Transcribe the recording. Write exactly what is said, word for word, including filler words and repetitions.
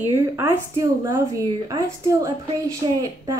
You, I still love you. I still appreciate that.